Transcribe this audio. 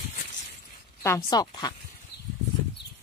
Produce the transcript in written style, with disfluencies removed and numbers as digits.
ตามซอกผัก